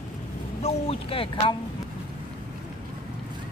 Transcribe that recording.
ดูឆ្កែខំ។